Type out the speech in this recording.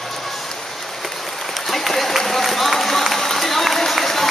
はい、ありがとうございます。まずは佐々木直也選手でした。